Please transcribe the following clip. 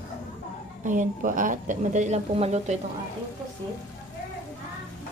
Ayan po, at madali lang po maluto itong ating pusit.